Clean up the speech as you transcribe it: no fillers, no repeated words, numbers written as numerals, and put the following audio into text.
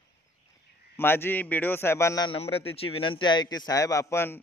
माझी BDO साहेबांना नम्रतेची विनंती आहे की साहेब, आपण.